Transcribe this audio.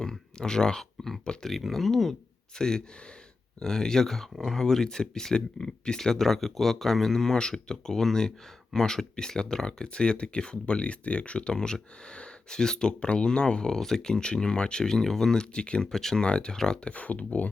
Жах потрібно. Ну, це, як говориться, після драки кулаками не машуть, так вони машуть після драки. Це є такі футболісти, якщо там уже свісток пролунав о закінченні матчу, вони тільки починають грати в футбол.